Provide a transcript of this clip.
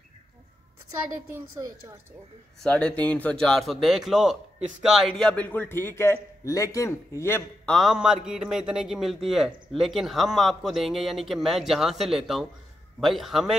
350 या 400 होगी। 350, 400। देख लो, इसका आइडिया बिल्कुल ठीक है, लेकिन ये आम मार्केट में इतने की मिलती है, लेकिन हम आपको देंगे, यानी कि मैं जहाँ से लेता हूँ भाई, हमें।